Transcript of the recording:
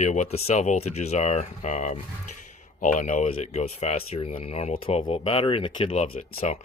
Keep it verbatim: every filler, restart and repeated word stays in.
What the cell voltages are. Um, all I know is it goes faster than a normal twelve volt battery, and the kid loves it. So.